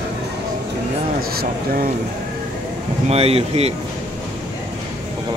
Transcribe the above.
Kenya si Sakjang. May yuhi.